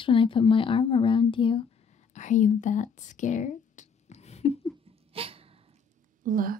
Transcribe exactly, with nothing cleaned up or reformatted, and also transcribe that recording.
When I put my arm around you. Are you that scared? Look.